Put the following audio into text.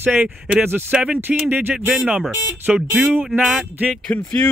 It has a 17-digit VIN number, so do not get confused.